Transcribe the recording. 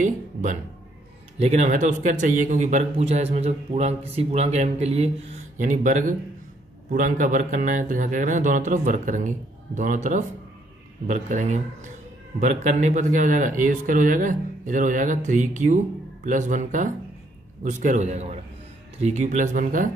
1। लेकिन हमें तो स्क्वायर चाहिए क्योंकि वर्ग पूछा है इसमें, जब पूर्णांक किसी पूर्णांक m के लिए यानी वर्ग पूर्णांक का वर्ग करना है तो यहाँ क्या करेंगे, दोनों तरफ वर्ग करेंगे, दोनों तरफ वर्ग करेंगे। वर्ग करने पर क्या हो जाएगा, ए स्क्वायर हो जाएगा, इधर हो जाएगा 3q plus 1 का स्क्वायर हो जाएगा हमारा, 3q plus 1 का।